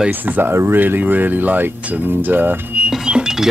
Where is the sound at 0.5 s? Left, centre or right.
Right.